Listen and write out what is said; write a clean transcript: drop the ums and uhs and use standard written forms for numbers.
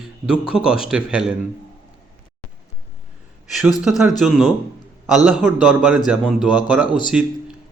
দুঃখ কষ্টে ফেলেন। সুস্থতার জন্য আল্লাহর দরবারে যেমন দোয়া করা উচিত,